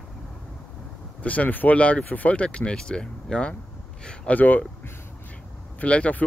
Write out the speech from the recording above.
Das ist eine Vorlage für Folterknechte, ja. Also vielleicht auch für